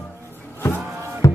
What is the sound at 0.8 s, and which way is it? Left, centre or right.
Music, right.